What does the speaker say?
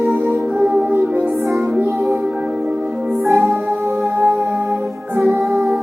Szykujmy sanie serca.